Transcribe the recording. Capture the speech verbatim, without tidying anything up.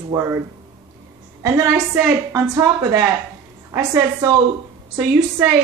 Word. And then I said, on top of that, I said, so, so you say